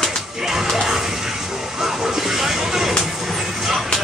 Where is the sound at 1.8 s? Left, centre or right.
Centre.